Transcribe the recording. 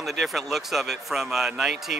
The different looks of it from 19.